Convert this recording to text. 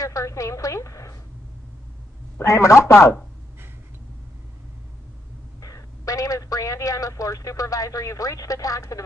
Your first name, please? I'm a doctor. My name is Brandy. I'm a floor supervisor. You've reached the tax